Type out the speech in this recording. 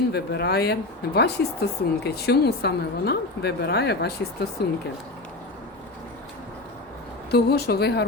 Вибирає ваші стосунки? Чому саме вона вибирає ваші стосунки? Того, що ви